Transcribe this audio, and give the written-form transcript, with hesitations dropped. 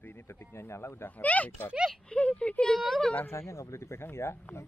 Ini detiknya nyala udah nge-record. Lensanya nggak boleh dipegang ya.